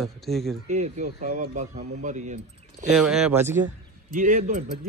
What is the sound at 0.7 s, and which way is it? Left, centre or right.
Speech, right.